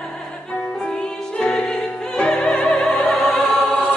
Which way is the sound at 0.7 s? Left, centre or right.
Centre.